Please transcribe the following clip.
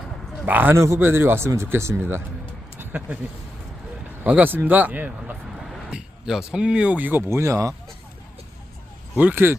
많은 후배들이 왔으면 좋겠습니다. 반갑습니다. 예, 반갑습니다. 야, 성미옥 이거 뭐냐? 왜 이렇게